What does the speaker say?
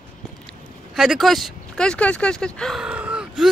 Hadi koş. Koş koş koş koş.